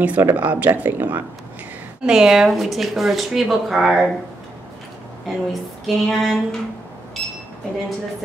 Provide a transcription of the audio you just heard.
Any sort of object that you want. There, we take a retrieval card and we scan it into the